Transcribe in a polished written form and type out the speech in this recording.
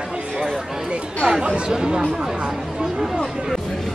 Hindi makakain.